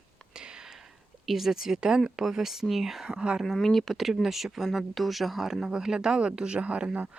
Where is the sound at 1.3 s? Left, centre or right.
Centre.